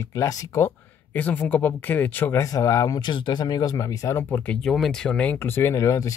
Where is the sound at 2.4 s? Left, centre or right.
Left.